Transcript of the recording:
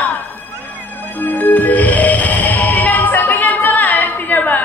ᱛᱤᱱᱟᱹᱜ ᱥᱟᱺᱜᱤᱧᱮᱢ ᱪᱟᱞᱟᱜᱼᱟ ᱛᱤᱧᱟ ᱵᱟ?